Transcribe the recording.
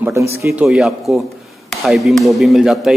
Buttons की, तो ये आपको high beam low beam मिल जाता है।